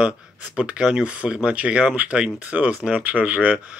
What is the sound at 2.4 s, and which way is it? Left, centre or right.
Speech, right.